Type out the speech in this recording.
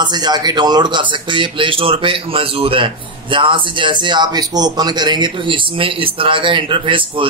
से जाके डाउनलोड कर सकते हो। ये प्ले स्टोर पे मौजूद है। जहां से जैसे आप इसको ओपन करेंगे तो इसमें इस तरह का इंटरफेस खुल।